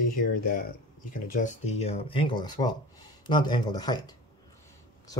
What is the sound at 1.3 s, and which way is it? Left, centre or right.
Speech, left.